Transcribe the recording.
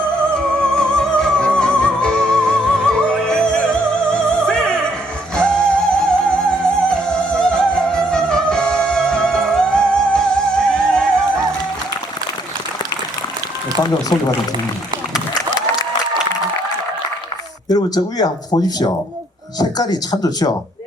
방금 소개받은 분입니다. 여러분 저 위에 한번 보십시오. 색깔이 참 좋죠.